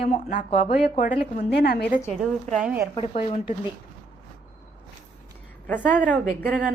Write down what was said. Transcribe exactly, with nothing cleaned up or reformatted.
ఏమో, నా కాబోయే కోడలికి ముందే నా మీద చెడు అభిప్రాయం ఏర్పడిపోయి ఉంటుంది. ప్రసాదరావు బిగ్గరగా.